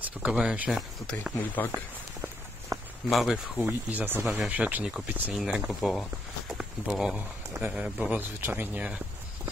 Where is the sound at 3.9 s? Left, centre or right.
Right.